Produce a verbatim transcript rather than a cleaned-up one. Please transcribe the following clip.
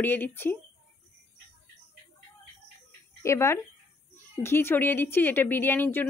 ছড়িয়ে দিচ্ছি। এবার ঘি ছড়িয়ে দিচ্ছি, যেটা বিরিয়ানির জন্য।